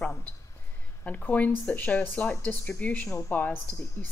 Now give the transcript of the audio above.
Front, and coins that show a slight distributional bias to the